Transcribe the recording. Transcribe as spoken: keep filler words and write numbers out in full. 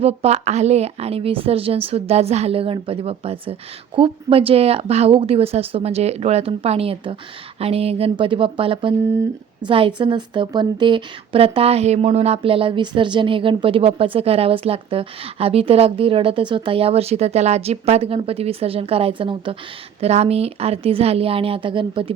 बाप्पा आले आणि विसर्जनसुद्धा झालं गणपती बाप्पाचं. खूप म्हणजे भावूक दिवस असतो, म्हणजे डोळ्यातून पाणी येतं आणि गणपती बाप्पाला पण जायचं नसतं, पण ते प्रथा आहे म्हणून आपल्याला विसर्जन हे गणपती बाप्पाचं करावंच लागतं. अभि तर अगदी रडतच होता. यावर्षी तर त्याला अजिबात गणपती विसर्जन करायचं नव्हतं. तर आम्ही आरती झाली आणि आता गणपती.